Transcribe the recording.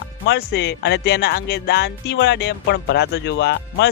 મળશે અને તેના અંગે દાંતીવાડા ડેમ પણ ભરાતો જોવા મળશે.